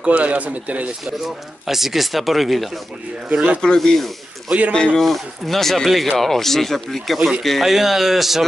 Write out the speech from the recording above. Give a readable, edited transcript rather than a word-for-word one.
Cola le vas a meter el estado. Así que está prohibido. Pero Fue prohibido. Oye, hermano. Pero no se aplica, ¿o sí? No se aplica porque hay una.